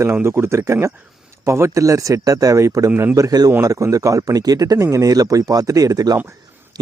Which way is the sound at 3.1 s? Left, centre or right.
Right.